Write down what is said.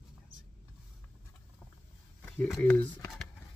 Here is.